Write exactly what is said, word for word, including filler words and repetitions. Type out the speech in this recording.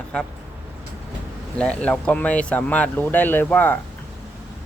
ครับ และเราก็ไม่สามารถรู้ได้เลยว่า